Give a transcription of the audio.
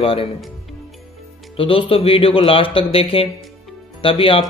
बारे में। तो दोस्तों वीडियो को लास्ट तक देखें, तभी आप।